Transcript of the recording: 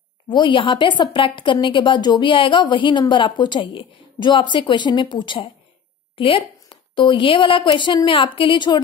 वो यहाँ पे सब्ट्रैक्ट करने के बाद जो भी आएगा वही नंबर आपको चाहिए जो आपसे क्वेश्चन में पूछा है। क्लियर? तो ये वाला क्वेश्चन मैं आपके लिए छोड़।